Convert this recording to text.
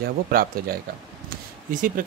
है वो प्राप्त हो जाएगा। इसी प्रकार।